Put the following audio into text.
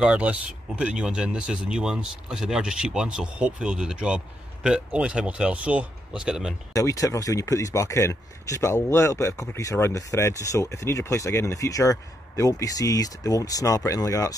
Regardless, we'll put the new ones in. This is the new ones. Like I said, they are just cheap ones, so hopefully they'll do the job. But only time will tell, so let's get them in. A wee tip, obviously, when you put these back in, just put a little bit of copper grease around the threads, so if they need replaced again in the future, they won't be seized, they won't snap or anything like that.